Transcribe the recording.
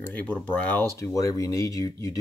You're able to browse, do whatever you need. You